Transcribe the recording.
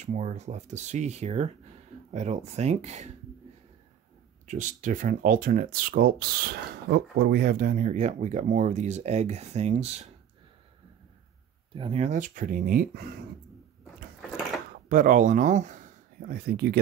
More left to see here, I don't think. Just different alternate sculpts. Oh, what do we have down here? Yeah, we got more of these egg things down here. That's pretty neat. But all in all, I think you get